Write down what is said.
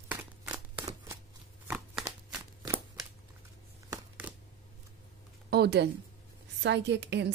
Odin, psychic.